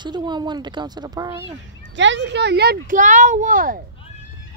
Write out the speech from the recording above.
She the one wanted to come to the park. Jessica, let go.